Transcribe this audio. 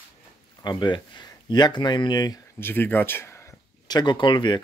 Aby jak najmniej dźwigać czegokolwiek.